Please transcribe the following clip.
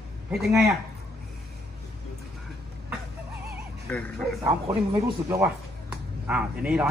เผ็ดยังไงอ่ะ สามคนนี่มันไม่รู้สึกแล้วว่ะ ทีนี้เรา